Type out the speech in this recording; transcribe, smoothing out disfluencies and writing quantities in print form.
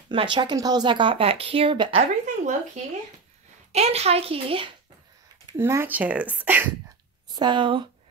My trekking poles I got back here, but everything low-key and high-key matches. So.